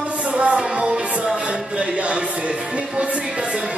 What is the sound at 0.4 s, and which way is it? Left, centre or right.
Music, right.